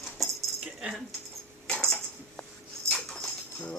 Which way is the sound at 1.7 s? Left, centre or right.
Centre.